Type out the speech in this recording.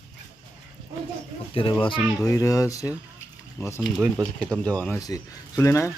અત્યારે વાસણ ધોઈ રહ્યા છે. વાસણ ધોઈને પછી ખેતરમાં જવાના છે. શું લઈને આવ્યા?